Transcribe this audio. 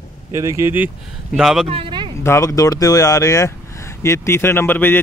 ये देखिए जी धावक दौड़ते हुए आ रहे हैं। ये तीसरे नंबर पे ये।